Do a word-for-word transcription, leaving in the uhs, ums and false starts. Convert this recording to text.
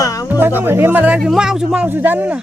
ए मलाई राखिदिनु, म आउँछु म आउँछु, जानु न।